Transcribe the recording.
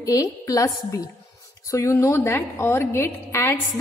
A plus B. So you know that OR gate adds.